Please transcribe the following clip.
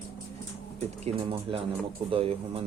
Підкинемо, глянемо, куди його. У мене.